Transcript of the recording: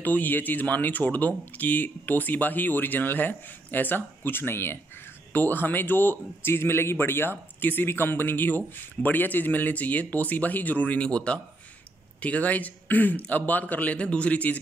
तो ये चीज़ माननी छोड़ दो कि तोशिबा ही ओरिजिनल है, ऐसा कुछ नहीं है। तो हमें जो चीज़ मिलेगी बढ़िया, किसी भी कंपनी की हो, बढ़िया चीज़ मिलनी चाहिए, तोशिबा ही ज़रूरी नहीं होता। ठीक है गाइज। अब बात कर लेते हैं दूसरी चीज़।